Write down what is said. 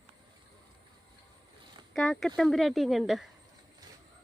കാക്കത്തമ്പുരാട്ടിയും കണ്ടോ?